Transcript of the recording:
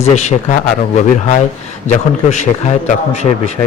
নিজের শেখা আরও গভীর হয়। যখন কেউ শেখায় তখন সে বিষয়।